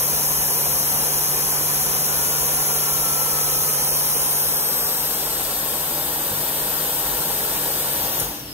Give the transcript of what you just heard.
(no speech)